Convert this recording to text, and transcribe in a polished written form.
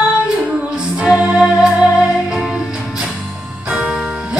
You'll stay.